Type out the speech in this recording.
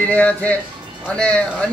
રહ્યા છે અને.